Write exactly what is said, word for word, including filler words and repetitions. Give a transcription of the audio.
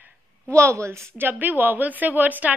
Vowels, जब भी vowels से वर्ड स्टार्ट।